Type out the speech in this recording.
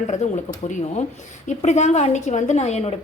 உங்களுக்கு புரியும். இப்படி தாங்க அன்றைக்கி வந்து நான் என்னோடய.